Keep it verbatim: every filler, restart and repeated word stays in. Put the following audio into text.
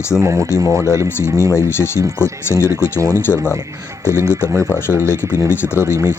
മമ്മൂട്ടിയും മോഹൻലാലും സീമയും I V ശശിയും century കൊച്ചുമോനും ചേർന്നാണ്. തെലുങ്ക്, തമിഴ് ഭാഷകളിലേക്ക് പിന്നീട് ചിത്രം റീമേക്ക്.